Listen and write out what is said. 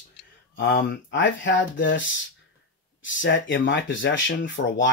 I've had this set in my possession for a while.